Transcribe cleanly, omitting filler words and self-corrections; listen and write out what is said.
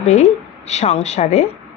সংসারে।